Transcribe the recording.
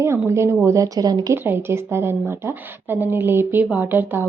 అమూల్యను ఓదార్చడానికి try చేస్తారనమాట. తనని లేపి వాటర్ తాగు.